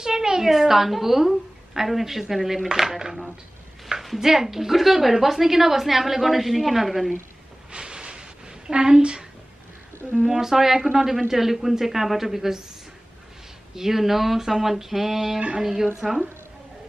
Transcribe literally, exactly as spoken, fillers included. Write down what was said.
Istanbul. I don't know if she's gonna let me do that or not. J good girl भएर बस्ने कि नबस्ने, आमाले गर्न दिने कि नगर्ने? And more, sorry, I could not even tell you कुन चाहिँ कहाँबाट, because you know someone came. अनि यो छ।